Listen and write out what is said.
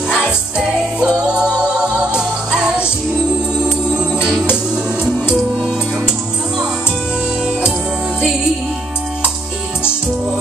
As faithful as you. Come on. Early each morning.